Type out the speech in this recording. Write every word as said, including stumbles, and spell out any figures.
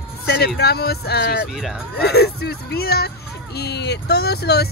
Celebramos uh, sus vidas, claro. Sus vidas y todos los.